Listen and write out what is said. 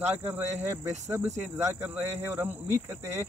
कर रहे हैं, बेसब्री से इंतज़ार कर रहे हैं और हम उम्मीद करते हैं।